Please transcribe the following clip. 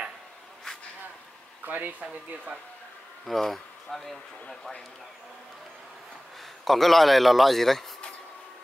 Quay đi sang bên kia quay. Rồi. Sang bên chỗ này quay. Còn cái loại này là loại gì đây?